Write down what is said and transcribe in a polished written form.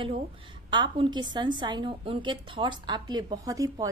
हो, आप उनकी सनशाइन हो, उनके थॉट्स आपके लिए बहुत ही।